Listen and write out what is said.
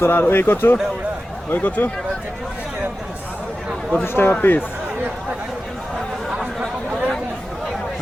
আর ওই কচু, ওই কচু 25 টাকা পিস।